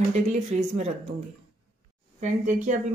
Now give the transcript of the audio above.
घंटे के लिए फ्रीज़ में रख दूँगी। फ्रेंड देखिए अभी।